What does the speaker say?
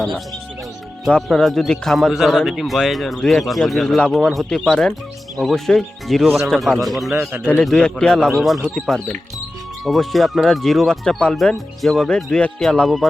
না। তো আপনারা যদি খামার করেন, দুই একটা যদি লাভবান হতে পারেন, অবশ্যই জিরো বাচ্চা পালবেন, তাহলে দুই একটা লাভবান হতে পারবেন। অবশ্যই আপনারা জিরো বাচ্চা পালবেন, যেভাবে দুই একটা লাভবান।